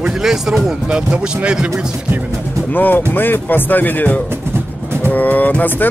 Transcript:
Выделяется Роланд, допустим, на этой выставке именно? Но мы поставили на стенд.